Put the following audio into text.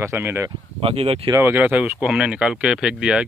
खासा मिलेगा। बाकी इधर खीरा वगैरह था उसको हमने निकाल के फेंक दिया है।